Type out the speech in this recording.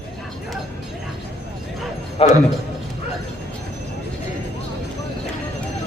Hello.